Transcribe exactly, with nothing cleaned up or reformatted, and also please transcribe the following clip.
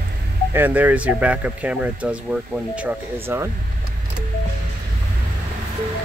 And there is your backup camera. It does work when the truck is on.